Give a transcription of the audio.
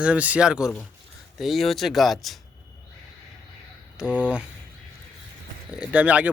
আমি শেয়ার করব। তো এই হচ্ছে গাছ। তো এটা আমি আগে।